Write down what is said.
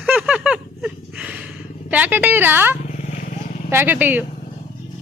Packet ఇయ్యరా, packet ఇయ్యు.